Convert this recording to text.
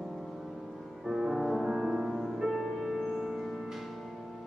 (no speech)